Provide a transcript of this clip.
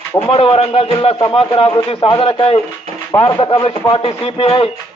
ఉమ్మడి వరంగల్ జిల్లా సమగ్ర అభివృద్ధి సాధనకై భారత communist party CPI.